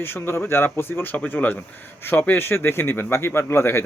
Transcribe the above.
সুন্দর হবে। যারা পসিবল শপে চলে আসবেন, শপে এসে দেখে নেবেন। বাকি পার্টগুলো দেখাই।